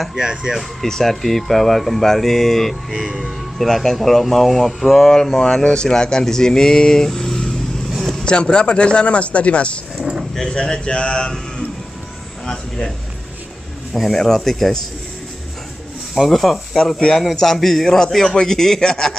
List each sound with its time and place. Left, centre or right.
0.1 s speech: centre
0.8 s speech: centre
5.1 s speech: centre
7.1 s vehicle: centre
8.1 s speech: left
12.4 s speech: centre
13.9 s speech: centre
16.2 s speech: centre